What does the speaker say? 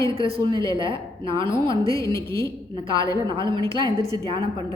இருக்கிற சூழ்நிலையில் நானும் வந்து இன்றைக்கி காலையில் 4 மணிக்கெலாம் எந்திரிச்சு தியானம் பண்ணுறேன்.